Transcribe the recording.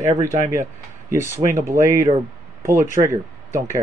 Every time you swing a blade or pull a trigger. Don't care.